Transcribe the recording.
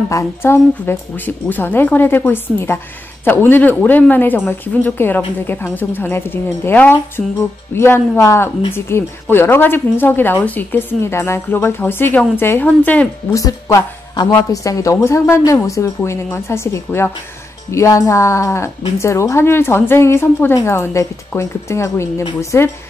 11,955선에 거래되고 있습니다. 자, 오늘은 오랜만에 정말 기분 좋게 여러분들께 방송 전해드리는데요. 중국 위안화 움직임, 뭐 여러 가지 분석이 나올 수 있겠습니다만 글로벌 거시경제 현재 모습과 암호화폐 시장이 너무 상반된 모습을 보이는 건 사실이고요. 위안화 문제로 환율 전쟁이 선포된 가운데 비트코인 급등하고 있는 모습,